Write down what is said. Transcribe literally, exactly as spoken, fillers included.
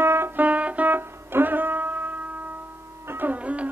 (no speech)